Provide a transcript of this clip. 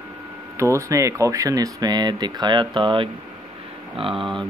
तो उसने एक ऑप्शन इसमें दिखाया था।